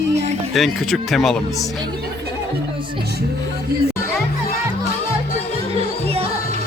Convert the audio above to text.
En küçük temalımız.